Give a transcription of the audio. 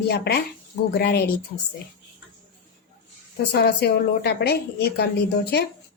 આપણા ઘૂઘરા રેડી થશે. તો સરસ એવો લોટ આપણે એ કરી લીધો છે.